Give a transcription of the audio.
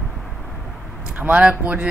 हमारा कोड।